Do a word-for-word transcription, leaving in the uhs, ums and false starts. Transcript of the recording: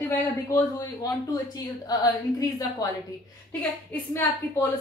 आएगा because we want to achieve increase the quality, ठीक है। इसमें आपकी पॉलिसी।